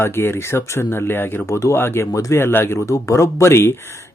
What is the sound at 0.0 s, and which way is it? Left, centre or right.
Speech, left.